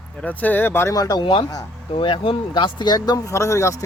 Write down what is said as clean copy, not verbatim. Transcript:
এটা হচ্ছে বাড়ি মালটা 1। হ্যাঁ। তো এখন গাছ থেকে একদম সরাসরি গাছ থেকে।